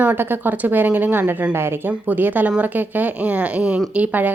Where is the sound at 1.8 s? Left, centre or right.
Right.